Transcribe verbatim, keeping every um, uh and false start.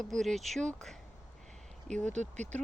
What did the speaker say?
Бурячок. І отут петрушка.